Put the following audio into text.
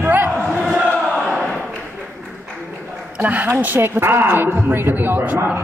And a handshake between Jacob Reed and the Yorkshireman.